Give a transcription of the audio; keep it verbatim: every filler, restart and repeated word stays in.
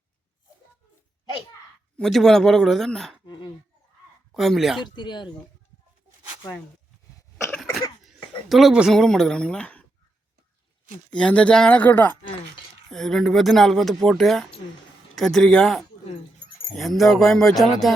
முத்தி போன போடக்கூடாது என்ன? ம் ம். குழம்புலையா? திரி திரியாக இருக்கும் குழம்பு. துளக்கு பசங்க கூட மாட்டேங்கிறானுங்களா? எந்த தேங்காய்னா கேட்டோம். ம். ரெண்டு பத்து நாலு பத்து போட்டு கத்திரிக்காய் ம். எந்த குழம்பு வச்சாலும் தேங்காய்.